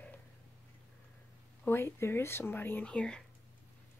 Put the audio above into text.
Oh, wait, there is somebody in here.